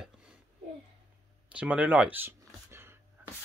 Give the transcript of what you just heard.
Yeah. See my new lights?